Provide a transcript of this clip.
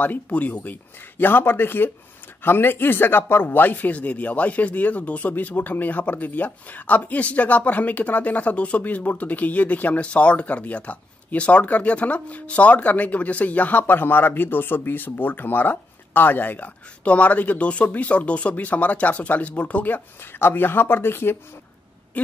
हमारी पूरी हो गई। यहाँ पर देखिए हमने इस जगह पर वाई फेस दे दिया, वाई फेस दिए तो 220 वोल्ट हमने यहाँ पर दे दिया। अब इस जगह पर हमें कितना देना था, 220 वोल्ट। तो देखिए ये देखिए हमने शॉर्ट कर दिया था, ये शॉर्ट कर दिया था ना, शॉर्ट करने की वजह से यहाँ पर हमारा भी 220 वोल्ट हमारा आ जाएगा। तो हमारा देखिए 220 और 220 हमारा 440 वोल्ट हो गया। अब यहाँ पर देखिए।